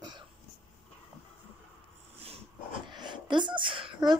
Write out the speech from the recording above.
This is really.